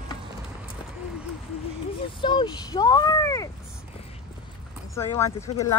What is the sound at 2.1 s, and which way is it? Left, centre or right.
Speech, centre.